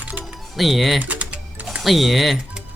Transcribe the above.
นี่ไง นี่ไง